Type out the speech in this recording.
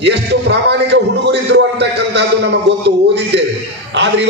ಎಷ್ಟು ಪ್ರಾಮಾಣಿಕ ಹುಡುಗರಿದ್ರು ಅಂತಕ್ಕಂಥದ್ದು ನಮಗೆ ಗೊತ್ತು, ಓದಿದ್ದೇವೆ. ಆದ್ರೆ.